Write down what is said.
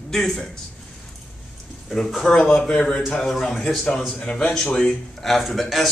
Do things. It'll curl up very, very tightly around the histones, and eventually, after the S